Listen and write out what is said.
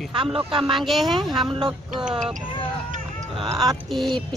हम लोग का मांगे हैं, हम लोग आज की।